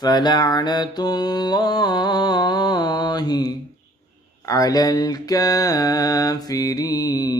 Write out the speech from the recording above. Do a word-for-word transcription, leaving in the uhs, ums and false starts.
فلعنة الله على الكافرين.